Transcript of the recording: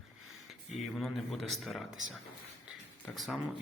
І воно не буде стиратися. Так само.